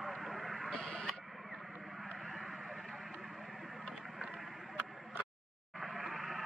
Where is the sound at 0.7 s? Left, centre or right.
Centre.